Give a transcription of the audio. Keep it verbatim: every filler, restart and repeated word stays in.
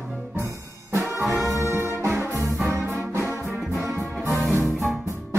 (no speech)